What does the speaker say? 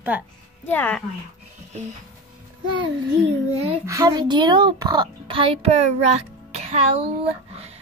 But yeah. Do you know Piper Rockelle?